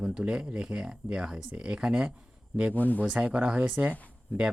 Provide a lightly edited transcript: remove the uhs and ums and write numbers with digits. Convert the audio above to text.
তুলে রেখে দেওয়া হয়েছে। এখানে বেগুন বোঝাই করা হয়েছে।